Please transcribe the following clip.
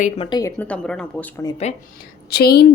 Rate மட்டும் 850 ரூபா நான் போஸ்ட் பண்ணியிருப்பேன். செயின்.